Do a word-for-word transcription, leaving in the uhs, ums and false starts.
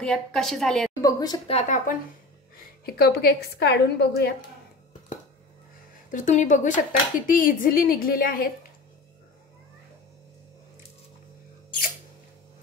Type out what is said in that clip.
यात कसे झाले बघू शकता. आता आपण हे कप केक्स काढून बघूयात. तर तुम्ही बघू शकता किती इझिली निघलेले आहेत.